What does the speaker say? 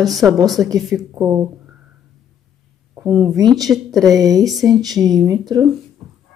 Essa bolsa aqui ficou com 23 centímetros.